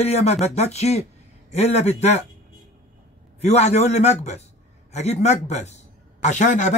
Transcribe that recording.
ما تباتش الا بالدق. في واحد يقول لي مكبس، أجيب مكبس عشان.